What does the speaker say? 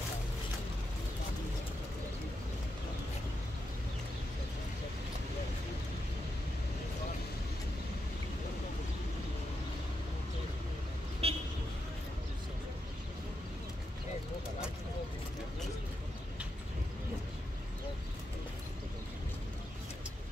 (no speech)